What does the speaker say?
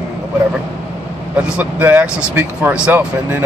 Whatever. I just let the actions speak for itself, and then.